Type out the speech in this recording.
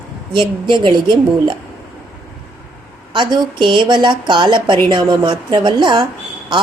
ಯಜ್ಞಗಳಿಗೆ ಮೂಲ. ಅದು ಕೇವಲ ಕಾಲ ಪರಿಣಾಮ ಮಾತ್ರವಲ್ಲ.